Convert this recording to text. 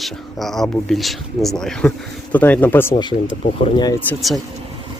Або більше, не знаю. Тут навіть написано, що він типу охороняється цей.